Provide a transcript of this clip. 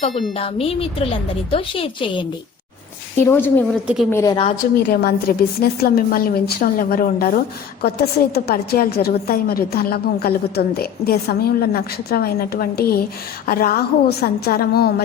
తప్పకుండా మీ మిత్రులందరితో షేర్ చేయండి. ఈరోజు మీ వృత్తికి మీరే రాజు, మీరే మంత్రి. బిజినెస్లో మిమ్మల్ని మించిన వాళ్ళు ఎవరు ఉండరు. కొత్త స్త్రీతో పరిచయాలు జరుగుతాయి మరియు ధనలాభం కలుగుతుంది. ఇదే సమయంలో నక్షత్రం అయినటువంటి రాహు సంచారము.